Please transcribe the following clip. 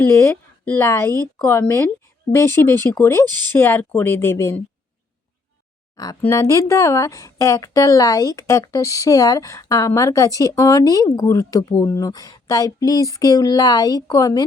Like, comment বেশি বেশি করে শেয়ার করে দেবেন। আপনাদের দেওয়া একটা লাইক, একটা শেয়ার আমার কাছে অনেক গুরুত্বপূর্ণ। তাই প্লিজ কেউ লাইক, কমেন্ট।